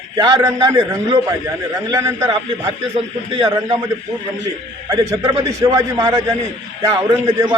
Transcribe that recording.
त्या रंगाने रंगलो पाहिजे आणि रंगल्यानंतर आपली भारतीय संस्कृती या रंगामध्ये पूर्ण रमली पाहिजे. छत्रपती शिवाजी महाराजांनी त्या औरंगजेबा.